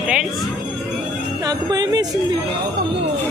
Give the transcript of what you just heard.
Friends నాకు భయం వేసింది.